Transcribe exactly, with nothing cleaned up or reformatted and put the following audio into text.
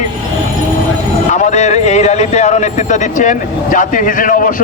আমাদের এই র্যালিতে আরো নেতৃত্ব দিচ্ছেন জাতীয় হিজরি নববর্ষ।